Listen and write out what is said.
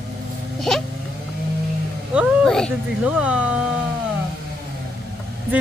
Ô, tus ntxim hlub os.